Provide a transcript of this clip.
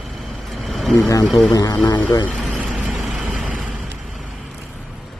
มีการโทรไปหานายด้วย